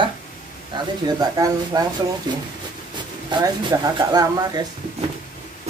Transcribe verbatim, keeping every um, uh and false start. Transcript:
Nanti diletakkan langsung di, karena ini sudah agak lama guys.